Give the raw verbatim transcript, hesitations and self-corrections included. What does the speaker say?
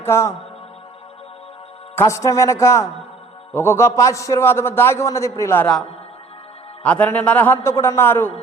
కష్టం వెనక ఒక గొప్ప ఆశీర్వాదం దాగి ఉన్నది ప్రియులారా. అతనిని నరహంతకుడు అన్నారు.